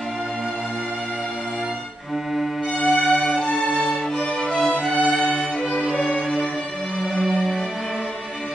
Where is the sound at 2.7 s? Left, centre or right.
Left.